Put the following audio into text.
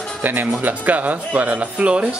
Tenemos las cajas para las flores.